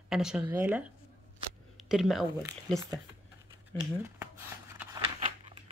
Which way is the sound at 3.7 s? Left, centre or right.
Centre.